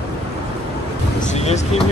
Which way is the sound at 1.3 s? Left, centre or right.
Centre.